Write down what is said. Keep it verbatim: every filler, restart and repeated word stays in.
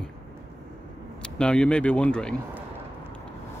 Now you may be wondering,